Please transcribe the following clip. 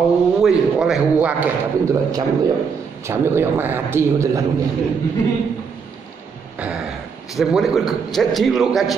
Oleh akeh, tapi ndelok jam koyo jame koyo mati ngoten lho. Nah, semuanya saya ciluk ngaji.